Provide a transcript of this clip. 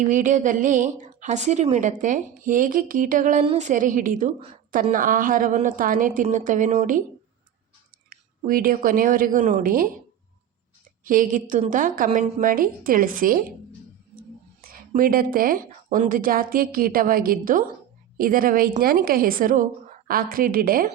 ಈ ವಿಡಿಯೋದಲ್ಲಿ ಹಸಿರು ಮಿಡತೆ ಹೇಗೆ ಕೀಟಗಳನ್ನು ಸೆರೆ ಹಿಡಿದು ತನ್ನ ಆಹಾರವನ್ನು ತಾನೇ ತಿನ್ನುತ್ತವೆ ನೋಡಿ. ವಿಡಿಯೋ ಕೊನೆಯವರೆಗೂ ನೋಡಿ, ಹೇಗಿತ್ತು ಅಂತ ಕಮೆಂಟ್ ಮಾಡಿ ತಿಳಿಸಿ. ಮಿಡತೆ ಒಂದು ಜಾತಿಯ ಕೀಟವಾಗಿದ್ದು ಇದರ ವೈಜ್ಞಾನಿಕ ಹೆಸರು ಆಕ್ರಿಡಿಡೆ.